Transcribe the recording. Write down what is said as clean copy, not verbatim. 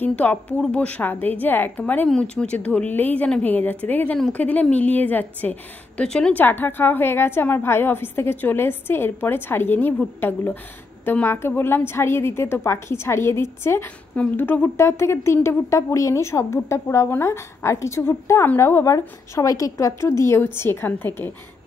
কিন্তু অপূর্ব স্বাদ। এই যে একবারে মুচমুচে, ধরলেই যেন ভেঙে যাচ্ছে, দেখে যেন মুখে দিলে মিলিয়ে যাচ্ছে। তো চলুন, চাটা খাওয়া হয়ে গেছে, আমার ভাইও অফিস থেকে চলে এসছে। এরপরে ছাড়িয়ে নিই ভুট্টাগুলো। তো মাকে বললাম ছাড়িয়ে দিতে, তো পাখি ছাড়িয়ে দিচ্ছে। দুটো ভুট্টা থেকে তিনটে ভুট্টা পুড়িয়ে নিই, সব ভুট্টা পোড়াবো না। আর কিছু ভুট্টা আমরাও আবার সবাইকে একটু একটু দিয়েওছি এখান থেকে।